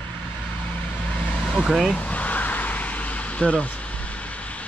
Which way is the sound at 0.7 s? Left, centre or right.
Left.